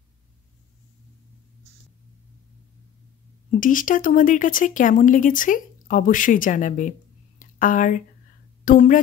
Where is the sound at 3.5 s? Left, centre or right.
Left.